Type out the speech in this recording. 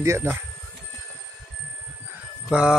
Điện rồi. Và.